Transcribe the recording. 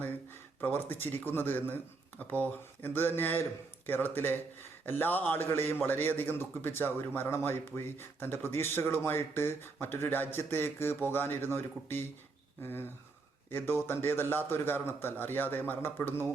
പ്രവർത്തിച്ചിരിക്കുന്നത് എന്ന്. അപ്പോൾ എന്തു തന്നെയായാലും കേരളത്തിലെ എല്ലാ ആളുകളെയും വളരെയധികം ദുഃഖിപ്പിച്ച ഒരു മരണമായി പോയി. തന്റെ പ്രതീക്ഷകളുമായിട്ട് മറ്റൊരു രാജ്യത്തേക്ക് പോകാനിരുന്ന ഒരു കുട്ടി ഏതോ തന്റേതല്ലാത്തൊരു കാരണത്താൽ അറിയാതെ മരണപ്പെടുന്നു.